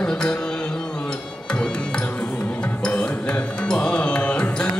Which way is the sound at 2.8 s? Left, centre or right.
Centre.